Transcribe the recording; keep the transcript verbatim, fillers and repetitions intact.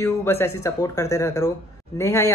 You, बस ऐसी support करते रहा करो। नेहा।